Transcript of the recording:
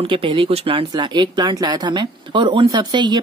के पहले कुछ प्लांट्स एक प्लांट लाया था मैं, और उन सबसे ये।